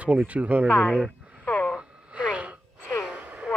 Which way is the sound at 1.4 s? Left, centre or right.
Left.